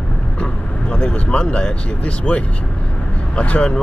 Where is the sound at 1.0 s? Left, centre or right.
Left.